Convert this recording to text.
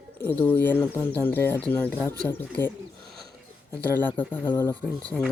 ಇದು ಏನಪ್ಪ ಅಂತಂದರೆ ಅದನ್ನು ಡ್ರಾಪ್ಸ್ ಹಾಕೋಕ್ಕೆ ಅದರಲ್ಲಿ ಹಾಕೋಕ್ಕಾಗಲ್ವಲ್ಲ ಫ್ರೆಂಡ್ಸ್.